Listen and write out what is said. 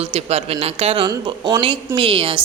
বলতে পারবে না, কারণ অনেক মেয়ে আছে।